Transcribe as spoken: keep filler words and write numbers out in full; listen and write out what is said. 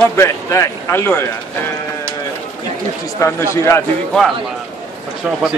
Vabbè, dai, allora, eh, qui tutti stanno girati di qua, ma facciamo parlare.